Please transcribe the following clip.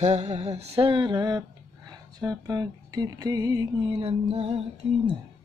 Sarap sa pagtitinginan natin.